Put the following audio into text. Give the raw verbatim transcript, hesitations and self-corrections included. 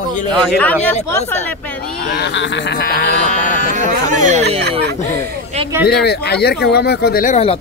No, A mi esposo le pedí. Mire, ayer que jugamos escondeleros, se lo